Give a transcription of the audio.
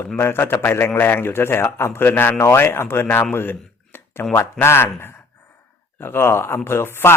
มันก็จะไปแรงๆอยู่แถวๆอำเภอนาน้อยอำเภอนาหมื่น จังหวัดน่าน แล้วก็อำเภอฟ้า